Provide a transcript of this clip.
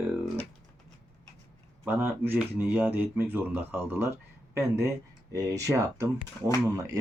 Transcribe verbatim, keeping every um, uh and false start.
Bana ücretini iade etmek zorunda kaldılar. Ben de e, şey yaptım. Onunla.